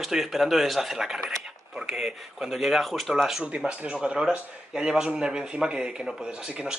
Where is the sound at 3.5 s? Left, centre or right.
Right.